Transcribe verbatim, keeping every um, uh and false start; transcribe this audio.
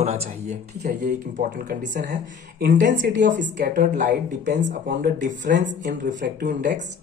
होना चाहिए, ठीक है, ये एक इंपॉर्टेंट कंडीशन है। Intensity of scattered light depends upon the difference in refractive index.